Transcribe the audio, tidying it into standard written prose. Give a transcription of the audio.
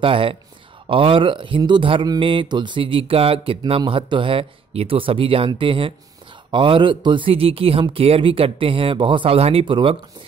है। और हिंदू धर्म में तुलसी जी का कितना महत्व है ये तो सभी जानते हैं। और तुलसी जी की हम केयर भी करते हैं बहुत सावधानी पूर्वक।